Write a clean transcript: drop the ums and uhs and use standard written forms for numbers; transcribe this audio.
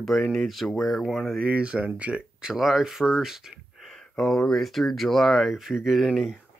Everybody needs to wear one of these on July 1st all the way through July. If you get any